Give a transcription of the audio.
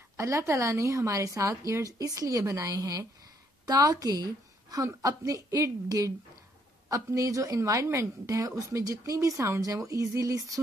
अल्लाह ताला ने हमारे साथ ईयर्स इसलिए बनाए हैं ताकि हम अपने इर्द गिर्द, अपने जो एनवायरनमेंट है, उसमें जितनी भी साउंड्स हैं, वो इजीली सुन।